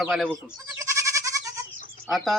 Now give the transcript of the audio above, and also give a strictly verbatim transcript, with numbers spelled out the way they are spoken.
आल्यापासून आता.